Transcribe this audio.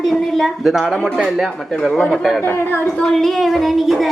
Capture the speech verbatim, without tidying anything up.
തിന്നില്ല. ഇത് നാടൻ മുട്ടയല്ല, മറ്റേ വെള്ള മുട്ട കേട്ടോ. ഒരു തുള്ളിയെ ഇവൻ എനിക്ക്.